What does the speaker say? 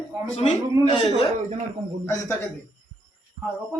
সুমি, এই যে। ওই জন্য এরকম বলি। আচ্ছা, তাকে দে। হ্যাঁ।